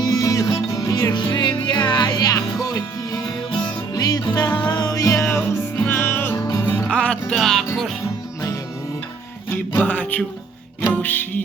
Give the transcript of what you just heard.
І жив я, як хотів, літав я у снах, а також наяву, і бачив я усі.